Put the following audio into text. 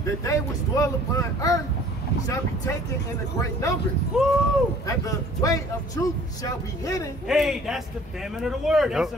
That they which dwell upon earth shall be taken in a great number. Woo! And the way of truth shall be hidden. Hey, that's the famine of the word. That's